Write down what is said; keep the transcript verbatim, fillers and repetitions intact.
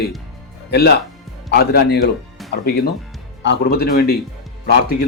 എല്ലാ ആദരാഞ്ജലികളും അർപ്പിക്കുന്നു. ആ കുടുംബത്തിന് വേണ്ടി പ്രാർത്ഥിക്കുന്നു.